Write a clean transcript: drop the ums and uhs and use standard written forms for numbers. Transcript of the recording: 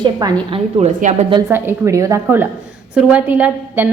पाणी आणि तुळस याबद्दलचा एक व्हिडिओ दाखवला. सुरुवातीला त्यांना.